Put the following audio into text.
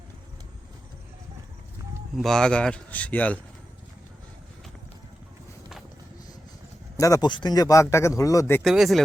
বাঘ আর শিয়াল। দাদা, পরশুদিন যে বাঘটাকে ধরলো দেখতে পেয়েছিলে?